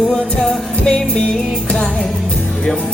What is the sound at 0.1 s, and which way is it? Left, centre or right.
Music, centre.